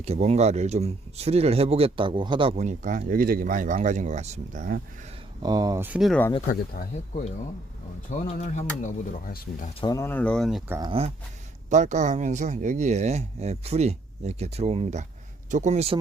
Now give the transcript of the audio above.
이렇게 뭔가를 좀 수리를 해 보겠다고 하다 보니까 여기저기 많이 망가진 것 같습니다. 수리를 완벽하게 다 했고요. 전원을 한번 넣어 보도록 하겠습니다. 전원을 넣으니까 딸깍 하면서 여기에 불이 이렇게 들어옵니다. 조금 있으면.